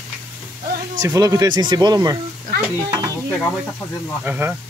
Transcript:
Você falou que eu tenho sem cebola, amor? Sim, eu vou pegar, a mãe tá fazendo lá. Aham.